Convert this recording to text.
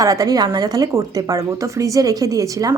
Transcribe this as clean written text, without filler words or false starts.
তাড়াতাড়ি রান্নাটা তাহলে করতে পারবো। তো ফ্রিজে রেখে দিয়েছিলাম।